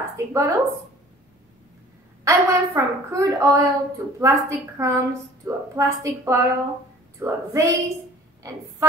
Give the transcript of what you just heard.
Plastic bottles. I went from crude oil to plastic crumbs to a plastic bottle to a vase and